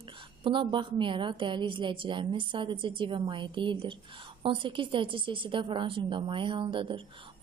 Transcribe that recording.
Buna baxmayaraq, dəyərli izləyicilərimiz, sadəcə civə maye deyildir. 18 dərəcə Selsidə fransium da maye halındadır.